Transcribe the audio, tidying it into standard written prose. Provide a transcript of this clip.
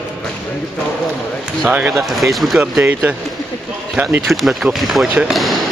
Sarah gaat even Facebook updaten. Het gaat niet goed met koffiepotje.